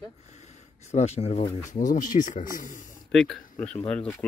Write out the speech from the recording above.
Strasznie nerwowy jest. Może ściska jest. Pyk, proszę bardzo.